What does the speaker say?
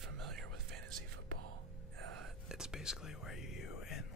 Familiar with fantasy football, it's basically where you in.